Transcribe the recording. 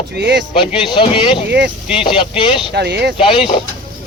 20. 25, 26. 30. 30, 31. 40. 40.